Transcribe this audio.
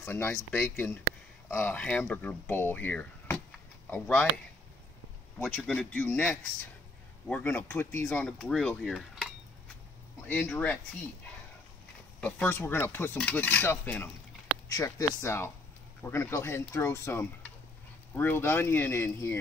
A nice bacon hamburger bowl here. All right, what you're gonna do next, we're gonna put these on the grill here, indirect heat. But first we're gonna put some good stuff in them. Check this out. We're gonna go ahead and throw some grilled onion in here.